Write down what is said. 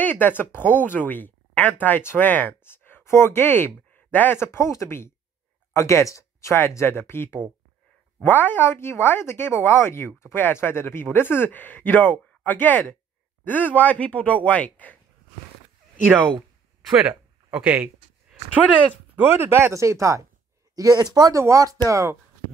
Game that's supposedly anti-trans for a game that is supposed to be against transgender people. Why is the game allowing you to play as transgender people? This is, you know, again, this is why people don't like, you know, Twitter, okay? Twitter is good and bad at the same time. It's fun to watch the